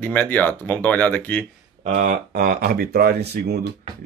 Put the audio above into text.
De imediato. Vamos dar uma olhada aqui a arbitragem segundo